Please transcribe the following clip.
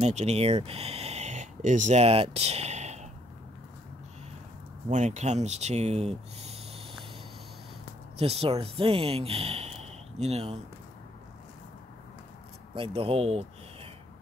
Mention here is that when it comes to this sort of thing, you know, like the whole